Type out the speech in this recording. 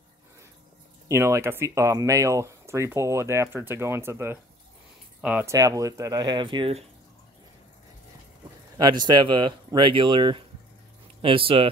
You know, like a male 3-pole adapter to go into the tablet that I have here. I just have a regular, it's a